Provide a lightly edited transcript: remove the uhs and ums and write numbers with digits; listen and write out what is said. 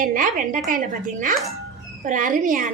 இல்லை வெண்டைக்காயில் பார்த்திங்கன்னா ஒரு அருமையான.